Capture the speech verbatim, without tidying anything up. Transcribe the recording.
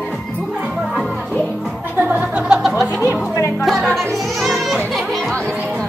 हो दिदी, बुमरेङ।